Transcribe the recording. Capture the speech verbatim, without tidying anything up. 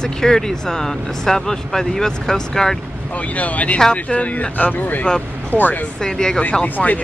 Security Zone established by the U S Coast Guard. Oh, you know, I didn't Captain of story. the port, So San Diego, they, California.